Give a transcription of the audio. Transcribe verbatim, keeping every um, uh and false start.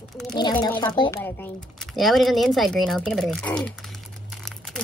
You know, milk chocolate. Butter green. Yeah, I would have done the inside green, all peanut buttery.